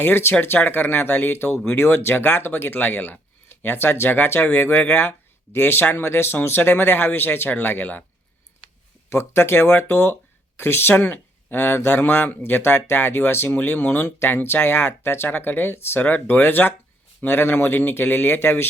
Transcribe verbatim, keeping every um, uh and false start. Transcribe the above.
जाहीर छेडछाड करण्यात आली. तो व्हिडिओ जगात बघितला गेला. याचा जगाच्या वेगवेगळ्या देशांमध्ये संसदेमध्ये हा विषय छेडला गेला. फक्त केवळ तो ख्रिश्चन अ, धर्म घेतात त्या आदिवासी मुली म्हणून त्यांच्या ह्या अत्याचाराकडे सरळ डोळेझाक नरेंद्र मोदींनी केलेली आहे. त्या विषयी.